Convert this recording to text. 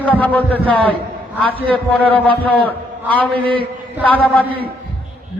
কথা বলতে চাই, আজকে 15 বছর আওয়ামী লীগ চাঁদাবাজি।